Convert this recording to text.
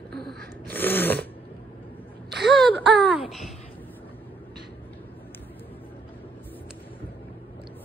Come on.